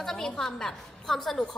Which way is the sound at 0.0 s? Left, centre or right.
Centre.